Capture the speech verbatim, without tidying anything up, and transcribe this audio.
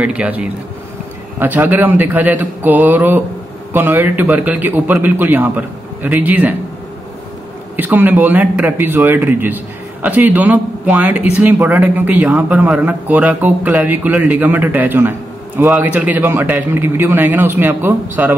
क्या चीज़ है। अच्छा, अगर हम देखा जाए तो कोरो कोनोइड ट्यूबरकल के ऊपर बिल्कुल यहाँ पर रिजेज हैं, इसको हमने बोलना है ट्रेपिजोइड रिजेज। अच्छा, ये दोनों पॉइंट इसलिए इंपॉर्टेंट है क्योंकि यहाँ पर हमारा ना कोराको clavicular ligament attach होना है। वो आगे चल के जब हम अटैचमेंट की वीडियो बनाएंगे ना, उसमें आपको सारा।